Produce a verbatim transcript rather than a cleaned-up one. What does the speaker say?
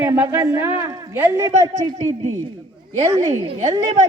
ಮಗನ್ನ ಎಲ್ಲಿ ಬಚ್ಚಿಟ್ಟಿದ್ದಿ? ಎಲ್ಲಿ ಎಲ್ಲಿ?